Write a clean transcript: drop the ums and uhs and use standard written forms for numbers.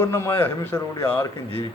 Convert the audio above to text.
പൂർണ്ണമായ അഹിംസയോടുകൂടി ആർക്കും ജീവിക്കാം.